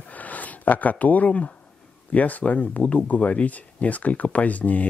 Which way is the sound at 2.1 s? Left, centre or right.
Left.